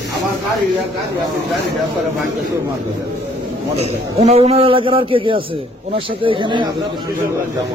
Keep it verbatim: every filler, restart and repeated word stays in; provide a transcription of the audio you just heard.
আমার গাড়ি গাড়ি আছে, গাড়িটা করে বাইকে চোর মারতে মোটর। ওনার ওনার এলাকার আর কে কে আছে ওনার সাথে এখানে?